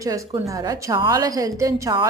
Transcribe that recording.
చేసుకున్నారా? చాలా healthy and చాలా.